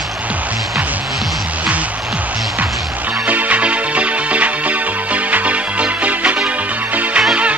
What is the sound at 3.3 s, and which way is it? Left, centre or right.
Music, right.